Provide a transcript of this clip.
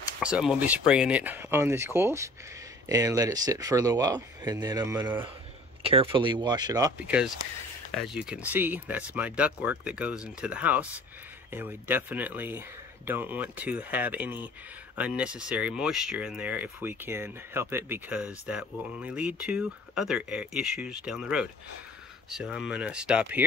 So I'm going to be spraying it on these coils and let it sit for a little while, and then I'm going to carefully wash it off because, as you can see, that's my ductwork that goes into the house, and we definitely don't want to have any unnecessary moisture in there if we can help it, because that will only lead to other issues down the road. So I'm going to stop here.